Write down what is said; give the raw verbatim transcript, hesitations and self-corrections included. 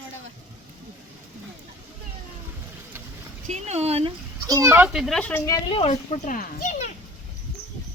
ಚಿನ್ನು ಅನು. ತುಂಬಾ ಹೊತ್ತಿದ್ರ ಶೃಂಗೇರಿಲಿ, ಹೊರಟ್ಬಿಟ್ರ.